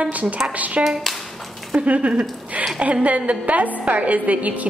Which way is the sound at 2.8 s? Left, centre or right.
Right.